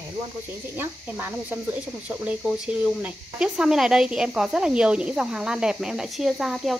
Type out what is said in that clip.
Luôn cô chú anh chị nhá. Em bán là 150 cho một chậu Leucochloridium này. Tiếp sang bên này đây thì em có rất là nhiều những cái dòng hàng lan đẹp mà em đã chia ra theo.